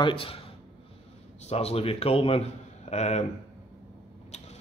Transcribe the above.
Right, stars Olivia Colman.